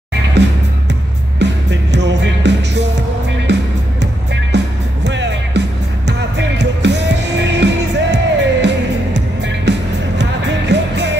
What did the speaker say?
Then you're in control. Well, I think you're crazy. I think you're crazy.